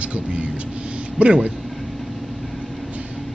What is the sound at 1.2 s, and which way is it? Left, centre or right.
Speech, right.